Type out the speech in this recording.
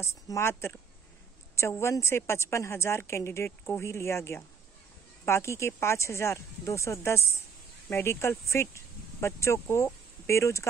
मात्र 54 से 55 हजार कैंडिडेट को ही लिया गया। बाकी के 5,210 मेडिकल फिट बच्चों को बेरोजगार।